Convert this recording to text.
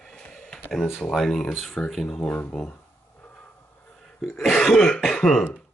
And this lighting is freaking horrible.